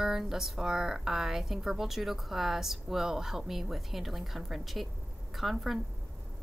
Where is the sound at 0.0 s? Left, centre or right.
Centre.